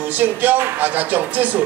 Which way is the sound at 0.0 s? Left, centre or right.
Right.